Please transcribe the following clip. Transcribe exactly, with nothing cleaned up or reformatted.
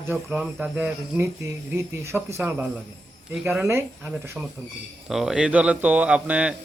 কার্যক্রম, তাদের নীতি রীতি সব কিছু আমার ভালো লাগে। এই কারণেই আমি এটা সমর্থন করি। তো এই দলে তো আপনি।